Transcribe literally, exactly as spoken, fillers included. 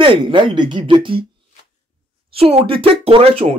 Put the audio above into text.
Now you dey give dirty. So they take correction.